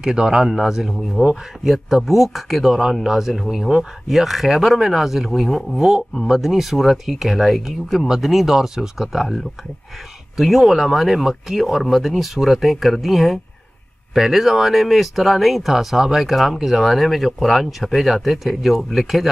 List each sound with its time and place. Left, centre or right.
0.0 s speech: centre
1.2 s speech: right
1.6 s speech: centre